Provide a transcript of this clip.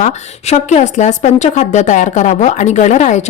शक्य असल्यास पंचखाद्य तयार करावं आणि गणरायाच्या.